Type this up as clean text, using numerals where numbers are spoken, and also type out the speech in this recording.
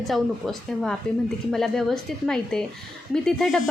जाऊ नकोस. तेव्हा आपी म्हणते की मला व्यवस्थित माहीत आहे, मी तिथे डब्बा.